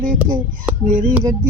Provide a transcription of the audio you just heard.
के मेरी गड्डी।